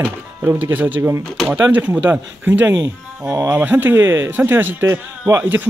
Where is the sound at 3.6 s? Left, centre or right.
Right.